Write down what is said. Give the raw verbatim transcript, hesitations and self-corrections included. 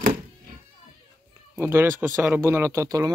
Vă doresc o seară bună la toată lumea.